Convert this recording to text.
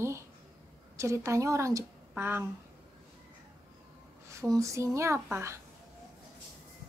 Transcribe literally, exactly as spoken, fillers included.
Ceritanya orang Jepang. Fungsinya apa?